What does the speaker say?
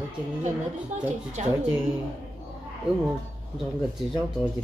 Ces nws yeej mob tsis tsawv tsis tsawv ces wb mus nrog nkawd txiv zaub tod ces.